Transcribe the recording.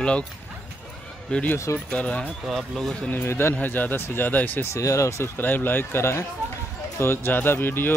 Blog video shoot कर रहे हैं। तो आप लोगों से निवेदन है ज़्यादा से ज़्यादा इसे शेयर और सब्सक्राइब लाइक कराएं तो ज़्यादा वीडियो।